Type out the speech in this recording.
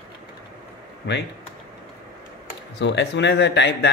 right? So as soon as I type that,